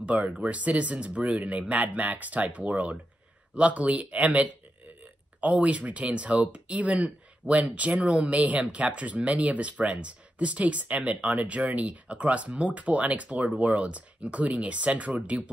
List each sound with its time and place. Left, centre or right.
0.0 s speech: right
1.7 s speech: right